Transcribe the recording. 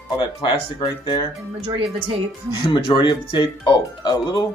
All that plastic right there. And the majority of the tape. The majority of the tape. Oh, a little.